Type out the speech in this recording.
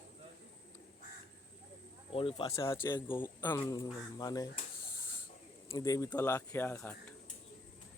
ওর পাশে আছে মানে দেবীতলা খেয়াঘাট।